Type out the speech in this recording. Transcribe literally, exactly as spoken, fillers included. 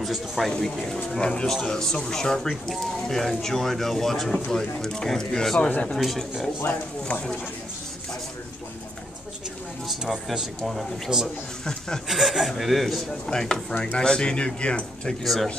Was just a fight weekend. Was And then just a silver Sharpie. Yeah, I enjoyed uh, watching the fight. It's going good. Thank you, sir. I appreciate that. It's an authentic one. I can feel it. It is. Thank you, Frank. Nice seeing you again. Take care. Sir.